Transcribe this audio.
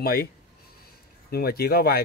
Mỹ. Nhưng mà chỉ có vài.